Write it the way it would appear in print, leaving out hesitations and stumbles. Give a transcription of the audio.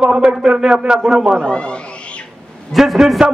आम्बेडकर ने अपना गुरु माना, जिस बिरसा।